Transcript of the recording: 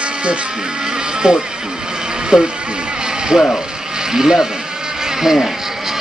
15, 14, 13, 12, 11, 10.